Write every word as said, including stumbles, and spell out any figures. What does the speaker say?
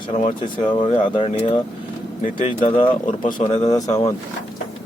आश्रमाचे सेवाभावी आदरणीय नितेश दादा उर्फ सोन्यादादा सावंत.